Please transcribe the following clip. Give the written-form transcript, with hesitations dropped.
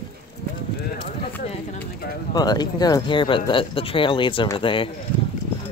Well, you can go in here, but the trail leads over there.